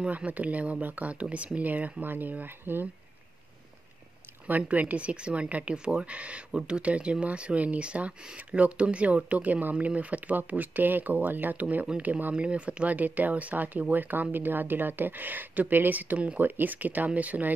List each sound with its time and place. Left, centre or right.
0.1 s speech: right
4.5 s speech: right